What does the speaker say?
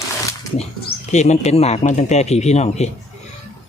นี่ที่มันเป็นหมากมันตั้งแต่พี่น้องพี่